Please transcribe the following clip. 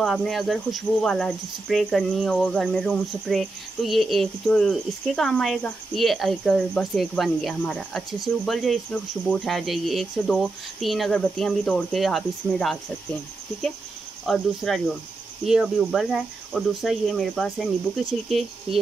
आपने अगर खुशबू वाला स्प्रे करनी हो घर में रूम स्प्रे, तो ये एक जो इसके काम आएगा। ये एक बस एक बन गया हमारा, अच्छे से उबल जाए, इसमें खुशबू ठहर जाएगी। 1 से 2-3 अगरबत्तियाँ भी तोड़ के आप इसमें डाल सकते हैं, ठीक है। और दूसरा जो ये अभी उबल रहा है, और दूसरा ये मेरे पास है नींबू के छिलके। ये।